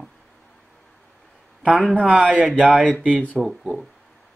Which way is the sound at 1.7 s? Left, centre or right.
Right.